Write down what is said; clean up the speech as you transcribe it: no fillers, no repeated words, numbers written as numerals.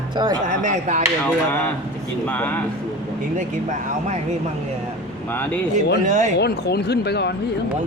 ใช่ ให้แม่งตายอย่าง เอา เดียว มาจะกินมา กินได้กินไปเอาแม่งนี่มั่งเนี่ย มาดิ โคน เลย โคนขึ้นไปก่อนพี่